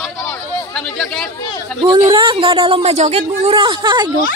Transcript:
Sambil joget. Bu Lurah, nggak ada lomba joget, Bu Lurah. Ayo.